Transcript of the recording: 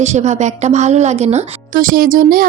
সেভাবে একটা ভালো লাগে না। তো সেই জন্যই।